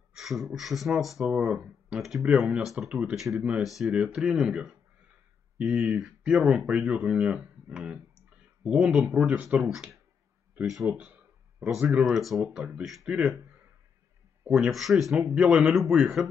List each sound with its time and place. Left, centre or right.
0.1 s speech: centre
2.2 s speech: centre
2.9 s speech: centre
3.6 s speech: centre
5.9 s speech: centre
9.3 s speech: right
9.6 s speech: centre
12.0 s speech: centre
14.5 s speech: centre